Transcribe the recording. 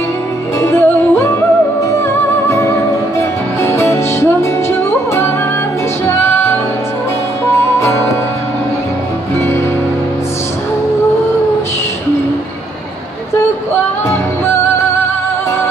的温暖，乘着幻想的风，散落无数的光芒。